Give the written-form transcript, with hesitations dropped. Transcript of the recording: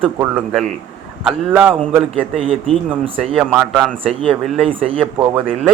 கொள்ளுங்கள். அல்லாஹ் உங்களுக்கு எத்தகைய தீங்கும் செய்ய மாட்டான், செய்யவில்லை, செய்ய போவதில்லை.